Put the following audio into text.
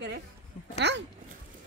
¿Ah?